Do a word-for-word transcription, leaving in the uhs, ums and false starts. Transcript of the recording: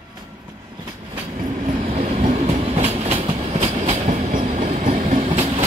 (no speech)